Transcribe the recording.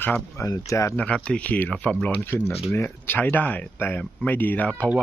ครับแจ๊สนะครับที่ขี่แล้วความร้อนขึ้นนะตัวนี้ใช้ได้แต่ไม่ดีแล้วเพราะว่า